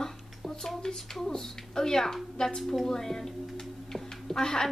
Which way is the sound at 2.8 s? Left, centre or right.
Centre.